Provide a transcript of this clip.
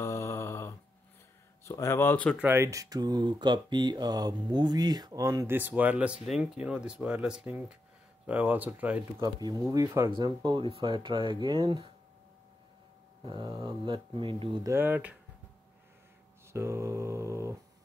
So I have also tried to copy a movie on this wireless link, you know, this wireless link. So I have also tried to copy a movie. For example, if I try again, let me do that. So